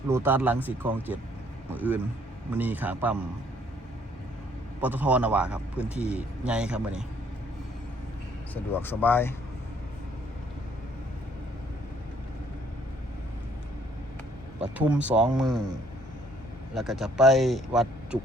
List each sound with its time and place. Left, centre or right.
0.1 s a man's voice: centre
4.8 s a man's voice: centre
8.7 s a man's voice: centre
14.6 s a man's voice: centre
16.7 s a man's voice: centre